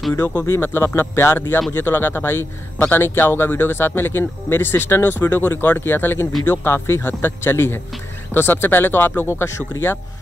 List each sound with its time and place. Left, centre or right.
0.1 s a man's voice: left